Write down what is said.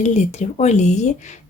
олії.